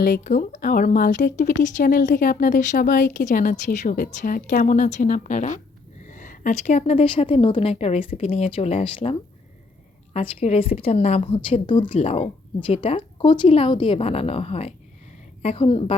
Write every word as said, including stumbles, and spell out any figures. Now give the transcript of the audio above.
আলাইকুম, আমার multi activities channel থেকে আপনাদের সবাইকে জানাচ্ছি শুভেচ্ছা। কেমন আছেন আপনারা? আজকে আপনাদের সাথে নতুন একটা রেসিপি নিয়ে চলে আসলাম। আজকের রেসিপিটার নাম হচ্ছে দুধ লাউ, যেটা কচি লাউ দিয়ে বানানো হয়। এখন।